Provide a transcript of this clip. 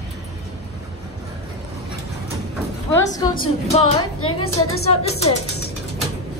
Let's go to 5, they're gonna set this up to 6.